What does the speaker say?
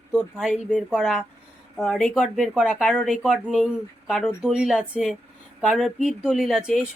তোর ফাইল বের করা, রেকর্ড বের করা, কারোর রেকর্ড নেই, কারোর দলিল আছে, কারোর পিঠ দলিল আছে, এই।